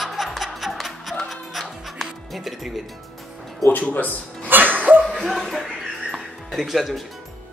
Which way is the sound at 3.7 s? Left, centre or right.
Left.